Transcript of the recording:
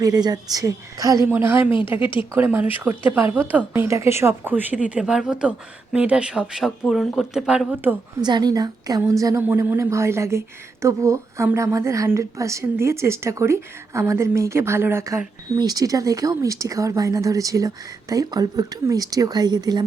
বেড়ে যাচ্ছে। খালি মনে হয় মেয়েটাকে ঠিক করে মানুষ করতে পারবো তো, মেয়েটাকে সব খুশি দিতে পারবো তো, মেয়েটার সব শখ পূরণ করতে পারবো তো। জানি না, কেমন যেন মনে মনে ভয় লাগে। তবুও আমরা আমাদের 100% দিয়ে চেষ্টা করি আমাদের মেয়েকে ভালো রাখার। মিষ্টিটা দেখেও মিষ্টি খাওয়ার বায়না ধরেছিল, তাই অল্প একটু মিষ্টিও খাইয়ে দিলাম।